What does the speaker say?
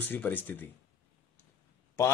दूसरी परिस्थिति।